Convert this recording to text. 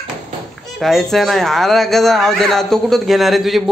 कायच नाही. अरे कसं हाव दे ना, तू कुठं घेणार आहे तुझी?